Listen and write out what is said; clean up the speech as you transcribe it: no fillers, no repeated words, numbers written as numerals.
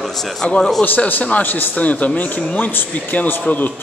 Agora, você não acha estranho também que muitos pequenos produtores